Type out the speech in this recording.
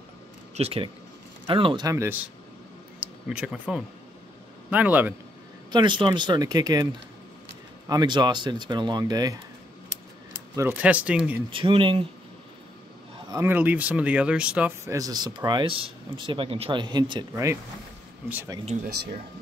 Just kidding. I don't know what time it is. Let me check my phone. 9:11. Thunderstorms are starting to kick in. I'm exhausted. It's been a long day. Little testing and tuning. I'm going to leave some of the other stuff as a surprise. Let me see if I can try to hint it, right? Let me see if I can do this here.